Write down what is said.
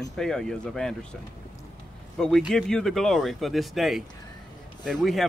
And failures of Anderson. But we give you the glory for this day that we have.